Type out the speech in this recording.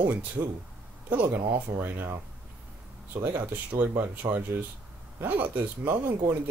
0-2. They're looking awful right now. So they got destroyed by the Chargers. And how about this? Melvin Gordon.